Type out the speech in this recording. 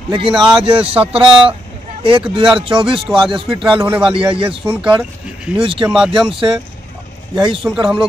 लेकिन आज 17/1/2024 को आज स्पीड ट्रायल होने वाली है। ये सुनकर न्यूज़ के माध्यम से यही सुनकर हम लोग।